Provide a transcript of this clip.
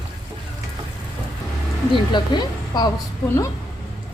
దీంట్లోకి పావు స్పూను.